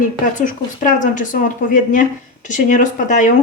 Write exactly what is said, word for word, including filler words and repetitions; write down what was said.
Placuszków sprawdzam, czy są odpowiednie, czy się nie rozpadają.